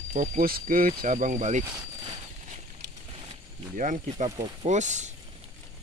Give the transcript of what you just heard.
Fokus ke cabang balik. Kemudian kita fokus.